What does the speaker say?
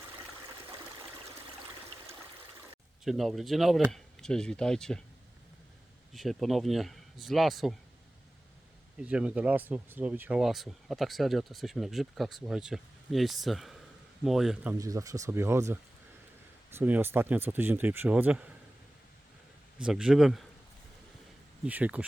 Dzień dobry, dzień dobry. Cześć, witajcie. Dzisiaj ponownie z lasu. Idziemy do lasu zrobić hałasu. A tak serio to jesteśmy na grzybkach, słuchajcie. Miejsce moje, tam gdzie zawsze sobie chodzę. W sumie ostatnio co tydzień tutaj przychodzę za grzybem. Dzisiaj